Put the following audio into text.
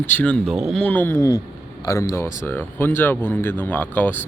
경치는 너무너무 아름다웠어요. 혼자 보는 게 너무 아까웠습니다.